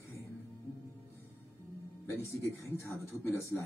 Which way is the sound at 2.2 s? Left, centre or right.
Left.